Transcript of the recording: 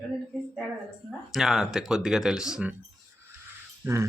తేడా తెలుస్తుందా? కొద్దిగా తెలుస్తుంది.